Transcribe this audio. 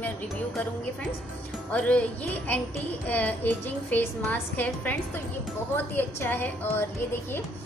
मैं रिव्यू करूंगी फ्रेंड्स। और ये anti ageing face mask है फ्रेंड्स, तो ये बहुत ही अच्छा है। और ये देखिए,